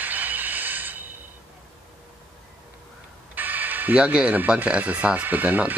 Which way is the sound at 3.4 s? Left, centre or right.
Right.